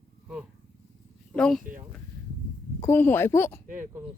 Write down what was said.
โอ้ ลง เสียว คุ้งหวยผู้ เด้ก็